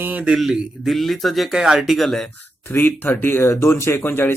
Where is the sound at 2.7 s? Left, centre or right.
Left.